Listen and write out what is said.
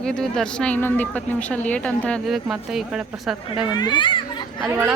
ಇದು ದರ್ಶನ ಇನ್ನೊಂದು 20 ನಿಮಿಷ ಲೇಟ್ ಅಂತ ಹೇಳಿದಕ್ಕೆ ಮತ್ತೆ ಈ ಕಡೆ ಪ್ರಸಾದ್ ಕಡೆ ಬಂದರು. ಅಲ್ಲಿ ಒಳಗೆ.